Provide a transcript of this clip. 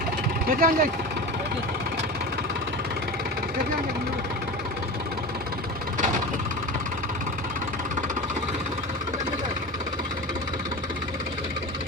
చేతి ఆన్ చేయి. చేతి ఆన్ చేయి.